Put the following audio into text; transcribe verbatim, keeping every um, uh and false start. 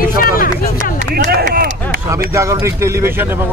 আমি দেখছি, আমি জাগরণিক টেলিভিশন এবং।